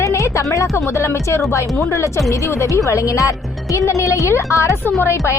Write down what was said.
உடனே தமிழக முதலமைச்சர் ரூபாய் 3 லட்சம் நிதியுதவி வழங்கினார். இந்த நிலையில் அரசு முறை பயண.